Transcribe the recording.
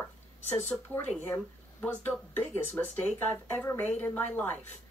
Says supporting him was the biggest mistake I've ever made in my life.